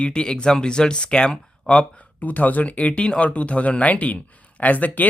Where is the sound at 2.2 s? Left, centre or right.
Left.